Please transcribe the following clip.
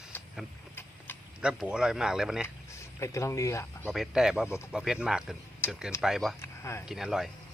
น้ำปูอร่อยมากเลยวันนี้ เผ็ดกำลังดีอ่ะ บ่เผ็ดแต่บ่เผ็ดมากจนเกินไปบ่ ใช่ กินอร่อย